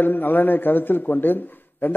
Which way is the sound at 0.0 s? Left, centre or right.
Left.